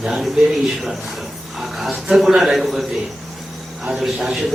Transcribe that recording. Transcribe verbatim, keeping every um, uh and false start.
దాని పేరు ఈశ్వర అనుగ్రహం. ఆ కాస్త కూడా లేకపోతే అతడు శాశ్వత.